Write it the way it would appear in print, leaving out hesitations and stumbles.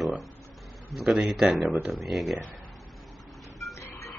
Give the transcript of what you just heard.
මොකද හිතන්නේ ඔබතුමිය ඒ ගැන?